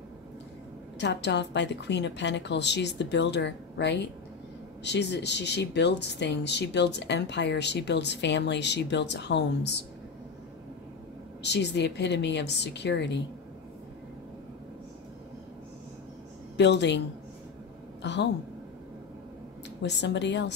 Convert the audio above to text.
Topped off by the Queen of Pentacles. She's the builder, right? She builds things. She builds empires. She builds families. She builds homes. She's the epitome of security. Building a home with somebody else.